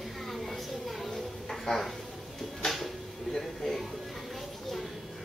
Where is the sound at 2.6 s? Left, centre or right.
Left.